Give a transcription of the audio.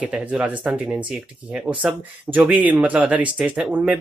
के तहत जो राजस्थान टेनेंसी एक्ट की है, और सब जो भी मतलब अदर स्टेट है उनमें।